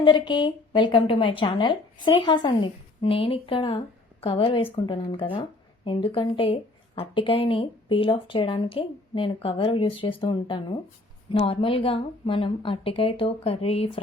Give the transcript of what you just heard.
అందరికీ welcome to my channel Sriha Sandeep. నేను ఇక్కడ కవర్ వేసుకుంటున్నాను కదా, ఎందుకంటే అరటికాయని పీల్ ఆఫ్ చేయడానికి నేను కవర్ యూస్ చేస్తూ ఉంటాను. నార్మల్గా మనం అరటికాయతో కర్రీ,